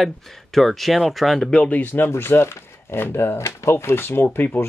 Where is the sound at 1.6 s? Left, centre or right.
Left.